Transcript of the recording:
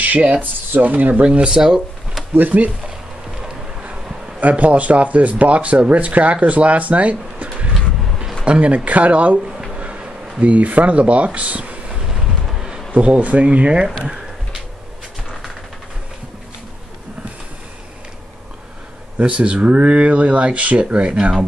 Shits, so I'm going to bring this out with me. I polished off this box of Ritz crackers last night. I'm going to cut out the front of the box, the whole thing here. This is really like shit right now,